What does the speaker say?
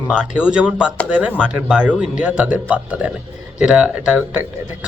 মাঠেও যেমন পাত্তা দেয় না, মাঠের বাইরেও ইন্ডিয়া তাদের পাত্তা দেয় না, যেটা এটা একটা।